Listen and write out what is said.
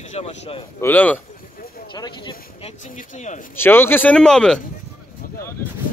Gideceğim aşağıya. Öyle mi? Cherokee geçsin gitsin yani. Cherokee senin mi abi?